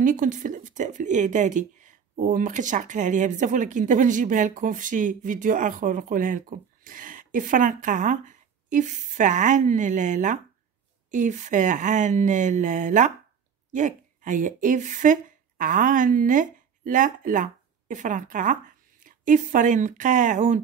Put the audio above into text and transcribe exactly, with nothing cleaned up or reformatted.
ملي كنت في, في الإعدادي وما بقيتش عاقلة عليها بزاف، ولكن دابا نجيبها لكم في شي فيديو آخر نقولها لكم. افرنقعه، افعنلله، افعنلله، ياك هيا افعن لا لا، افرنقعه، افرنقاع.